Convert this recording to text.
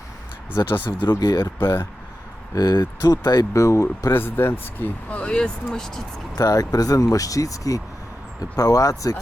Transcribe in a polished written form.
Za czasów drugiej RP. Tutaj był prezydencki. O, jest Mościcki. Tak, prezydent Mościcki, pałacyk.